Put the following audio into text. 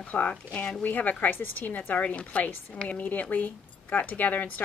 O'clock, and we have a crisis team that's already in place, and we immediately got together and started.